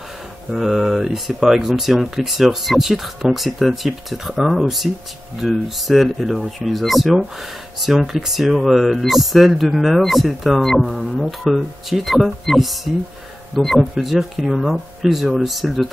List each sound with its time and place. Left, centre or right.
0.5 s speech: centre